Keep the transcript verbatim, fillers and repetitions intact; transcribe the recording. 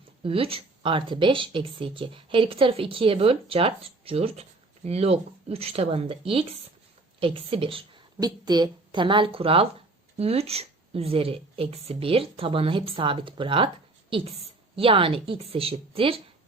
üç artı beş eksi iki. Her iki tarafı ikiye böl. Cart, curt. Log üç tabanında x eksi bir. Bitti. Temel kural üç üzeri eksi bir. Tabanı hep sabit bırak. X. Yani x eşittir.